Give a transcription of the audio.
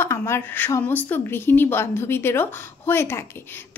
আমার সমস্ত গৃহিণী বান্ধবীদেরও হয়ে থাকে।